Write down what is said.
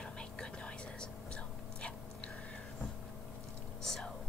It'll make good noises. So, yeah. So,